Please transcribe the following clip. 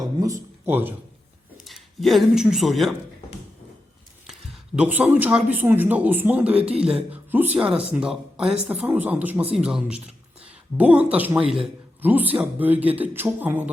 Cevabımız olacak. Gelelim 3. soruya. 93 Harbi sonucunda Osmanlı Devleti ile Rusya arasında Ayastefanos Antlaşması imzalanmıştır. Bu antlaşma ile Rusya bölgede çok